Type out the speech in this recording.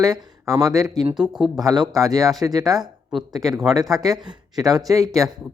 আমাদের কিন্তু খুব ভালো কাজে আসে, যেটা প্রত্যেকের ঘরে থাকে, সেটা হচ্ছে এই।